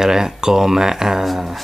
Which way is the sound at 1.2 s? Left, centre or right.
Centre.